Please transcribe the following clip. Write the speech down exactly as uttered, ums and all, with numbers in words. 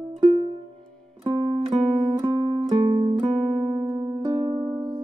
(no speech)